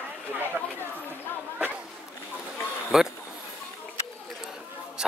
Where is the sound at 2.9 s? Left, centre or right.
Centre.